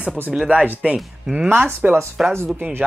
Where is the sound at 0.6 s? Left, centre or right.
Right.